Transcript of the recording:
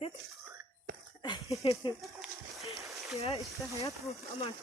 Ya işte hayat bu. Aman.